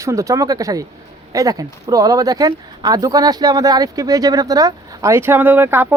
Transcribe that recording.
সুন্দর চমৎকার একটা শাড়ি। এই দেখেন পুরো অল ওভার দেখেন। আর দোকানে আসলে আমাদের আরিফকে পেয়ে যাবেন আপনারা। আর এছাড়া আমাদের কাপড়।